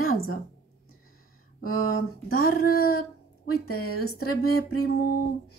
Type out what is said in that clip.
Dar, uite, îți trebuie primul.